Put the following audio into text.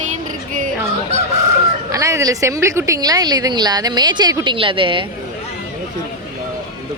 இருக்கு. ஆமாம். ஆனால் இதில் செம்பிளி குட்டிங்களா இல்லை இதுங்களா? அது மேச்சேரி குட்டிங்களா அது?